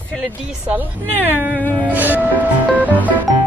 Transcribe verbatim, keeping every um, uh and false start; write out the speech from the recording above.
Fylle diesel. No.